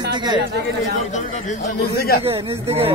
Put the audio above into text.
নিচ দিকে, নিচ দিকে।